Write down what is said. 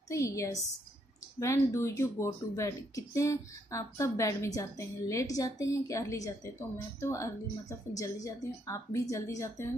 तो yes. When do you go to bed? कितने आपका बेड में जाते हैं, लेट जाते हैं कि अर्ली जाते हैं? तो मैं तो अर्ली मतलब जल्दी जाती हूँ, आप भी जल्दी जाते हैं।